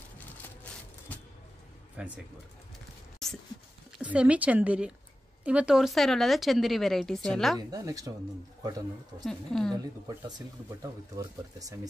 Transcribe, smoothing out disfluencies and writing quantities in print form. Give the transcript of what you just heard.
ಫ್ಯಾನ್ಸಿಯಾಗಿ ಬರುತ್ತೆ. ಸೆಮಿ ಚಂದೇರಿ. ಇವತ್ತು ತೋರಿಸ್ತಾ ಇರೋಲ್ಲ ಚಂದೇರಿ ವೆರೈಟೀಸ್ ಎಲ್ಲ. ನೆಕ್ಸ್ಟ್ ಒಂದೊಂದು ಕಾಟನ್ ತೋರಿಸ್ತೀನಿ. ಇದರಲ್ಲಿ dupatta, silk dupatta with work ಬರುತ್ತೆ, ಸೆಮಿ.